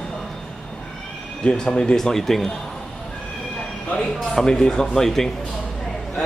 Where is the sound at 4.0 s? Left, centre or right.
Centre.